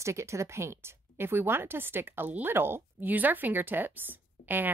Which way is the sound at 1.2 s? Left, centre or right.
Right.